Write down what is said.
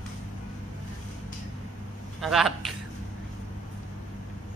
Angkat.